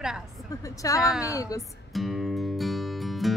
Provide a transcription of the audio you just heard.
Abraço. Tchau, amigos.